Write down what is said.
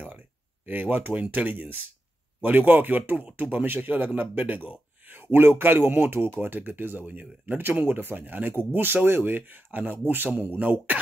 Wale watu wa intelligence waliokuwa wakiwatupa Meshaki, Shadraka na Abednego, ule ukali wa moto ukawateketeza wenyewe. Na ndicho Mungu atafanya. Anayekugusa wewe anagusa Mungu, na ukali.